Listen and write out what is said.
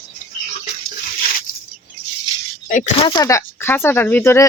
এই খাঁচাটার ভিতরে।